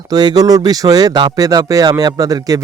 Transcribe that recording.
তো এগুলোর বিষয়ে ধাপে ধাপে আমি আপনাদেরকে